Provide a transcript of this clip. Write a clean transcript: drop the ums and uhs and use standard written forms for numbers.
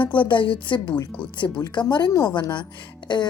Накладаю цибульку. Цибулька маринована.